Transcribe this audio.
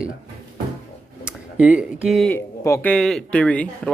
Iki boke dhewe.